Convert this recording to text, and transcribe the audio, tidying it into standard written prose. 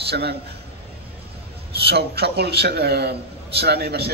সকল সেনানিবাসে।